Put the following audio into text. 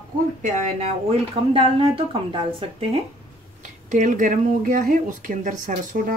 आपको ऑयल कम डालना है तो कम डाल सकते हैं। तेल गर्म हो गया है, उसके अंदर सरसों।